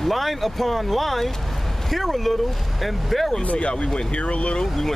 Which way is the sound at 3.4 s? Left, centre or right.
Left.